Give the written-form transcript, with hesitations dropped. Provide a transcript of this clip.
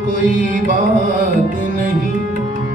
कोई बात नहीं।